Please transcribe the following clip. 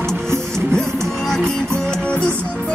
Eu tô aqui implorando socorro.